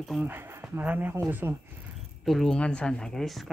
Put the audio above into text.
Marami akong gustong tulungan sana, guys.